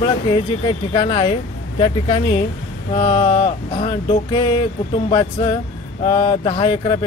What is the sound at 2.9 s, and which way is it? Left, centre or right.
Speech, left.